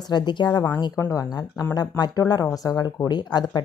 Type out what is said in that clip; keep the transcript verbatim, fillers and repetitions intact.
ശ്രദ്ധിക്കാതെ വാങ്ങിക്കൊണ്ട് വന്നാൽ നമ്മുടെ മറ്റുള്ള റോസകൾ കൂടി അത്.